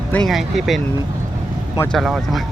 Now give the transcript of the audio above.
นี่ไงที่เป็นมจรใช่ไหม